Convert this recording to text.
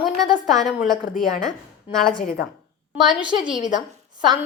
ഉന്നത സ്ഥാനമുള്ള കൃതിയാണ് നളചരിതം. മനുഷ്യജീവിതം.